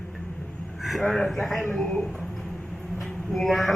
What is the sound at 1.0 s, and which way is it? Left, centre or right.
Speech, centre.